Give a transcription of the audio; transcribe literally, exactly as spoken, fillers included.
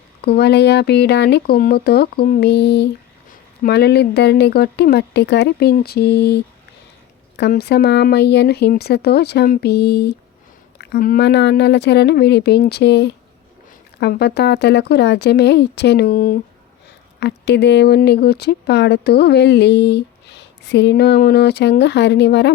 కువలయాపీడాన్ని కొమ్ముతో కుమ్మి మలులిద్దరిని గొట్టి మట్టి కరిపించి కంసమామయ్యను హింసతో చంపి అమ్మ నాన్నల చెరను విడిపించే అవ్వతాతలకు రాజ్యమే ఇచ్చెను. అట్టి దేవుణ్ణి గూర్చి పాడుతూ వెళ్ళి సిరినోమునోచంగ హరిని వరం.